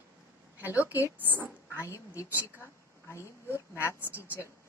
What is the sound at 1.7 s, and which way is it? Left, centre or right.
A woman's voice, left.